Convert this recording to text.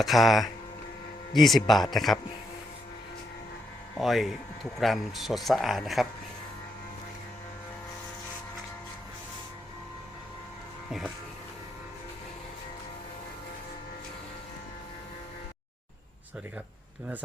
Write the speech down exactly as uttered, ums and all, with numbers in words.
ราคา ยี่สิบ บาทนะครับ อ้อยทุกรำสดสะอาดนะครับ นี่ครับ สวัสดีครับ